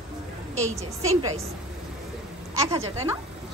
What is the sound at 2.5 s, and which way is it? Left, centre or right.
Speech, centre.